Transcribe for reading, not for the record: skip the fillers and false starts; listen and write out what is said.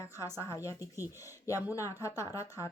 Nāgā saha ñātibhi. Yāmunā dhataraṭṭhā